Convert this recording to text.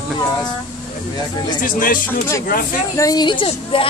Is this National Geographic? No, you need to.